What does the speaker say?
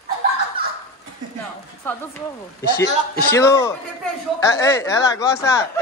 Não, só dos vovô. Estilo... Ela gosta...